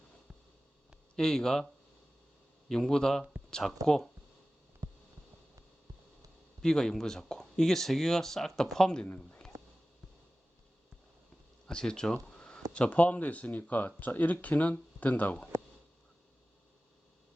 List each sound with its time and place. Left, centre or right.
1.1 s speech: centre
2.6 s speech: centre
4.8 s hum: right
6.6 s speech: centre
9.0 s speech: left
11.7 s speech: centre
12.2 s a sound: centre
12.7 s speech: left